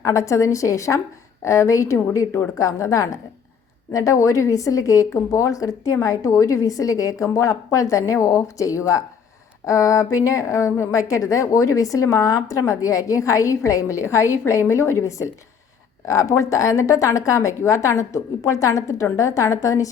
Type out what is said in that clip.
അടച്ചതിന് ശേഷം വെയിറ്റും കൂടി ഇട്ട് കൊടുക്കാവുന്നതാണ്. എന്നിട്ട് ഒരു വിസിൽ കേൾക്കുമ്പോൾ, കൃത്യമായിട്ട് ഒരു വിസിൽ കേൾക്കുമ്പോൾ അപ്പോൾ തന്നെ ഓഫ് ചെയ്യുക. പിന്നെ വയ്ക്കരുത്. ഒരു വിസിൽ മാത്രം മതിയായിരിക്കും. ഹൈ ഫ്ലെയിമിൽ ഒരു വിസിൽ. അപ്പോൾ എന്നിട്ട് തണുക്കാൻ വയ്ക്കുക. തണുത്തു, ഇപ്പോൾ തണുത്തിട്ടുണ്ട്. തണുത്തതിന്.